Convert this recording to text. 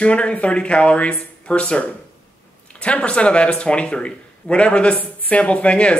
230 calories per serving. 10% of that is 23. Whatever this sample thing is,